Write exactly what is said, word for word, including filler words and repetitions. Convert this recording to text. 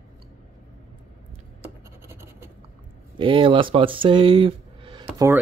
And last spot save for